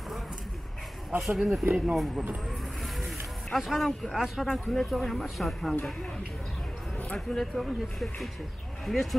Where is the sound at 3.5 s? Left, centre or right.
Centre.